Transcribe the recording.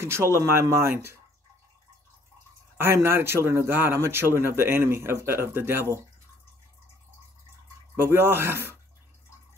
Control of my mind. I am not a children of God. I'm a children of the enemy, of the devil. But we all have.